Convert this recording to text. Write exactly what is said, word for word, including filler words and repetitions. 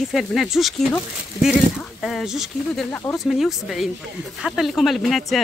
فيها البنات جوج كيلو ديري لها آه، جوج كيلو دير لها اورو ثمانية وسبعين. حاطه لكم البنات.